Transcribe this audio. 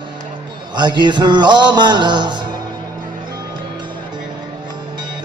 I give her all my love.